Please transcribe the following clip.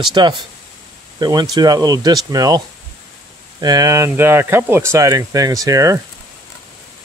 Stuff that went through that little disc mill. And a couple exciting things here.